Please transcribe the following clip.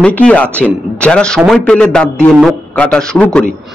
অনেকেই আছেন যারা সময় পেলে দাঁত দিয়ে নখ কাটা শুরু করে।